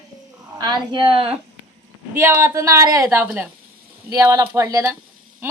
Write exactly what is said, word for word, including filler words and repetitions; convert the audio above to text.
आणि हे देवाचं नारळ आहेत आपलं, देवाला फोडलेलं.